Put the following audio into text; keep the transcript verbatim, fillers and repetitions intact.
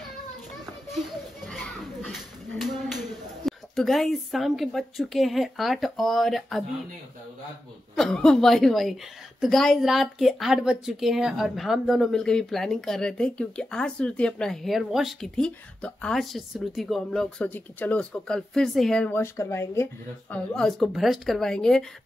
तो गाइस शाम के बज चुके हैं आठ और अभी वही वही तो गाइस रात के आठ बज चुके हैं और हम दोनों मिलकर भी प्लानिंग कर रहे थे क्योंकि आज श्रुति अपना हेयर वॉश की थी, तो आज श्रुति को हम लोग सोचे कि चलो उसको कल फिर से हेयर वॉश करवाएंगे और उसको भ्रष्ट करवाएंगे।